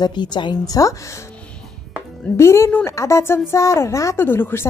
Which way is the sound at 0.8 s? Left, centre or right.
Left.